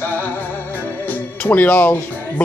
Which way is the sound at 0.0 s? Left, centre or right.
Left.